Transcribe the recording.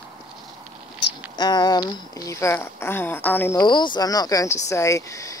Either animals. I'm not going to say